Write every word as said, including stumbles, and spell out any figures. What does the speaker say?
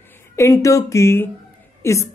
Into की।